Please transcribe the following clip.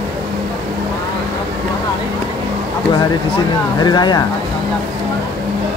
2 hari di sini, hari raya.